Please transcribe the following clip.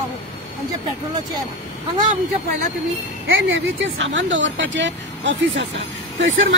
आमचे पेट्रोलाचे. हांगा आमचे पळयला तुमी, हे नेवीचे सामान दवरपाचें ऑफिस आसा थंयसर.